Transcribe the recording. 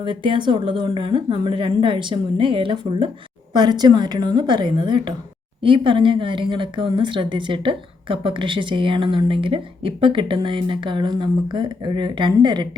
വ്യത്യാസം ഉള്ളതുകൊണ്ടാണ് നമ്മൾ 2 ആഴ്ച മുന്നേ ഇല ഫുള്ള് പറിച്ചു മാറ്റണമെന്ന് പറയുന്നത് കേട്ടോ. ഈ പറഞ്ഞ കാര്യങ്ങളൊക്കെ ഒന്ന് ശ്രദ്ധിച്ചിട്ട് കപ്പ കൃഷി ചെയ്യുകയാണെന്നുണ്ടെങ്കിൽ ഇപ്പം കിട്ടുന്നതിനേക്കാളും നമുക്ക് ഒരു 2 ഇരട്ടി.